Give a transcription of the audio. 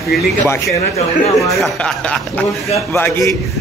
बाकी कहना चाहूँगा हमारे बाकी।